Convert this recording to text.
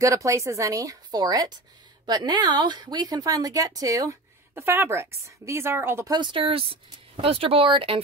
good a place as any for it. But now we can finally get to the fabrics. These are all the posters, posterboard, and